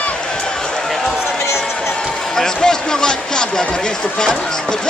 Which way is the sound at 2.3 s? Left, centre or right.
Centre.